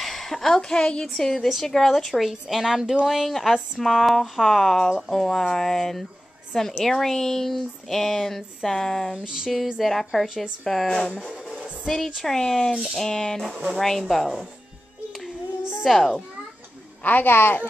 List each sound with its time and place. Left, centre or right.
0.0 s a woman's voice: centre
9.1 s a woman's voice: centre
9.8 s speech: centre
10.2 s a woman's voice: centre
10.6 s speech: centre
12.7 s a woman's voice: centre
13.0 s speech: centre
13.5 s speech: right
13.7 s speech: centre
15.8 s speech: centre
17.0 s a woman's voice: left